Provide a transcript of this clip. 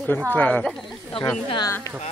คุณครับ ขอบคุณค่ะ